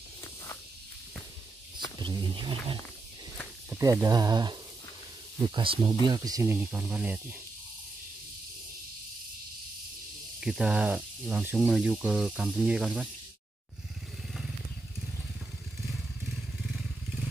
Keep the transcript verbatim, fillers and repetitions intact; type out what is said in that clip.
Seperti ini kawan-kawan. Tapi ada bekas mobil ke sini nih kawan-kawan, lihat ya. Kita langsung menuju ke kampungnya ya kawan-kawan.